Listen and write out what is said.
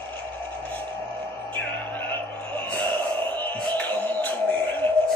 Come to me.